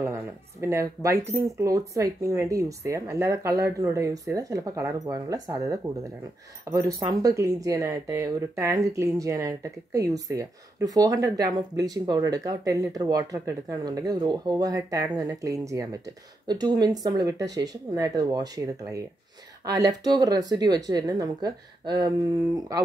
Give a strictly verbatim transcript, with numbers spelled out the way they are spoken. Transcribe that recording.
ഉള്ളതാണ്. പിന്നെ whitening, clothes whitening വേണ്ടി യൂസ് ചെയ്യാം. അല്ലാതെ കളേർഡിലൂടെ യൂസ് ചെയ്താൽ ചിലപ്പോൾ കളർ പോകാനുള്ള സാധ്യത കൂടുതലാണ്. അപ്പോൾ ഒരു സമ്പ് ക്ലീൻ ചെയ്യാനായിട്ട്, ഒരു ടാങ്ക് ക്ലീൻ ചെയ്യാനായിട്ടൊക്കെ യൂസ് ചെയ്യാം. ഒരു four hundred gram of bleaching powder എടുക്കുക, ടെൻ ലിറ്റർ വാട്ടറൊക്കെ എടുക്കുകയാണെന്നുണ്ടെങ്കിൽ ഒരു over head tank തന്നെ ക്ലീൻ ചെയ്യാൻ പറ്റും. ഒരു ടു മിനിറ്റ്സ് നമ്മൾ വിട്ട ശേഷം നന്നായിട്ട് അത് വാഷ് ചെയ്ത് കളയുക. ആ left over residue വെച്ച് തന്നെ നമുക്ക്.